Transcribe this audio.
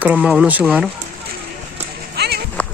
क्रममा हुनुहुन्छ उहाँहरू।